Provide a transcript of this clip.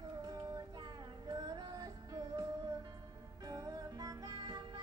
Jalan lurusku.